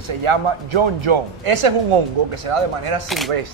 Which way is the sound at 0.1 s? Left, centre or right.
Right.